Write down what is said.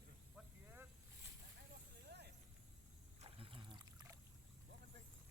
บ่ถือ ว่ามันไป